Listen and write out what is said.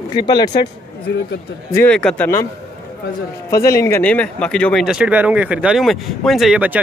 888 071। 071। नाम फजल। फजल इनका नेम है। बाकी जो भी इंटरेस्टेड बायर होंगे खरीदारियों में, वो इनसे ये बच्चा।